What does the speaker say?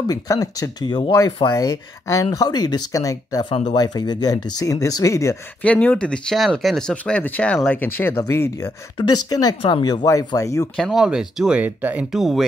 Been connected to your Wi-Fi, and how do you disconnect from the Wi-Fi? We're going to see in this video. If you're new to this channel, kindly subscribe the channel, like and share the video. To disconnect from your Wi-Fi, you can always do it in two ways.